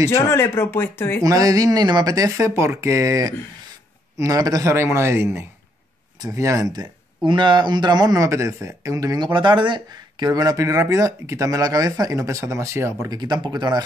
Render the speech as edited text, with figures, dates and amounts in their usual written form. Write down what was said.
Yo no le he propuesto esto. Una de Disney no me apetece porque no me apetece ahora mismo una de Disney. Sencillamente. Un dramón no me apetece. Es un domingo por la tarde, quiero ver una peli rápida y quitarme la cabeza y no pensar demasiado, porque aquí tampoco te van a dejar.